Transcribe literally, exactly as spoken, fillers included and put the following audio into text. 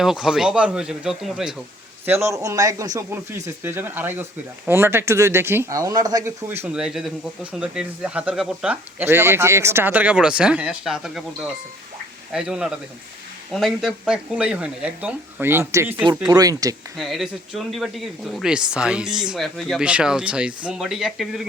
হোক হবে। সবার হয়ে যাবে, যত মোটাই হোক। সেলর ওন্না একদম সম্পূর্ণ ফ্রি সাইজ পেয়ে যাবেন আড়াই গজ কইরা। ওনাটা একটু যদি দেখি। আর ওনাটা থাকবে খুবই সুন্দর। এই যে দেখুন কত সুন্দর একটা, এটা হচ্ছে হাতের কাপড়টা। এক্সট্রা হাতের কাপড় আছে, হ্যাঁ? হ্যাঁ, এক্সট্রা হাতের কাপড় দেওয়া আছে। এই যে ওনাটা দেখুন, ওনা কিন্তু প্রায় খোলাই হয় না একদম। ইনটেক, পুরো ইনটেক। হ্যাঁ, এটা হচ্ছে চন্ডী বাটিকের ভিতরে। ওরে সাইজ, চন্ডী, এরপরে গিয়ে আপনার তুলি, বিশাল সাইজ। মোমবাটিক একটা ভিতরে।